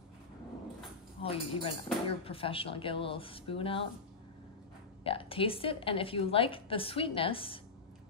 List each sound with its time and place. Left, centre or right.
1.2 s speech: centre
5.0 s speech: centre